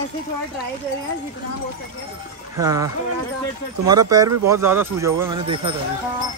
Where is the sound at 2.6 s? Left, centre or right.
Centre.